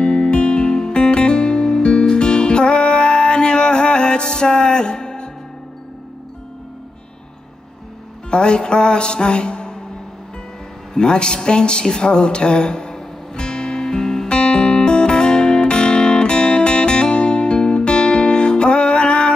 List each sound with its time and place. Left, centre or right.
0.0 s music: left
8.3 s music: left
11.0 s speech: centre
12.9 s music: centre